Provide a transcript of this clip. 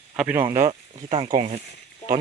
ครับพี่น้องเดี๋ยวที่ตั้งกล้องให้ตอน